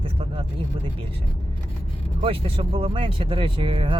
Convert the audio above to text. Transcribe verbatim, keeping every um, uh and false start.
Складати, їх буде більше. Хочете, щоб було менше, до речі,